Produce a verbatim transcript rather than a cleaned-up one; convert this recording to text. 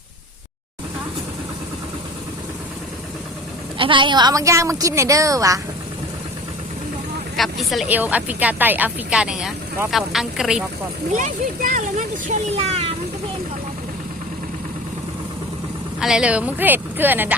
ไอ้ไพ่ว่าเอามาย่างมากินในอยเด้อวะ กับอิสราเอลแอฟริกาใต้แอฟริกาเหนือ กับอังกฤษ ไม่เล่นชื่อเจ้าแล้วมันจะเชลีลา มันจะเพลงก่อนเรา อะไรเลยมึงก็เห็นเกินอ่ะ